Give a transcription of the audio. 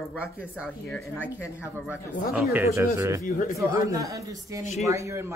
A ruckus out here, and I can't have a ruckus. Well, how come you're approaching us if you heard? So I'm not understanding why you're in my.